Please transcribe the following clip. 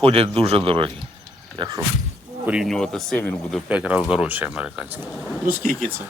Ходять дуже дорогі. Якщо порівнювати з цим, він буде в 5 разів дорожче американський. Ну, скільки це?